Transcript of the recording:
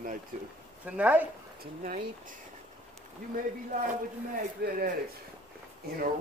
Tonight too. Tonight? Tonight. You may be live with the MagFed Addicts in a